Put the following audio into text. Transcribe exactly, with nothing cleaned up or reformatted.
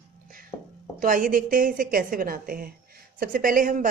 तो आइए देखते हैं इसे कैसे बनाते हैं। सबसे पहले हम।